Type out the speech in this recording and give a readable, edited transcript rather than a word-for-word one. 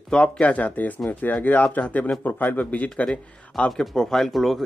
तो आप क्या चाहते हैं इसमें से? अगर आप चाहते हैं अपने प्रोफाइल पर विजिट करें, आपके प्रोफाइल को लोग